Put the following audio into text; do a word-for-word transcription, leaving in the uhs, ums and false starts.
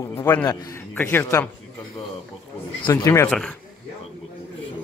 Буквально в каких-то сантиметрах.